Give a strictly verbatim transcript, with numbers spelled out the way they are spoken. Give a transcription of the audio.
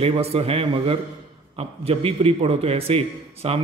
Syllabus तो है, मगर आप जब भी प्री पढ़ो तो ऐसे ही सामने।